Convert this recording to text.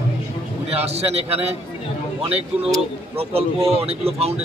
উনি আসছেন এখানে অনেকগুলো প্রকল্প, অনেকগুলো ফাউন্ডেশন।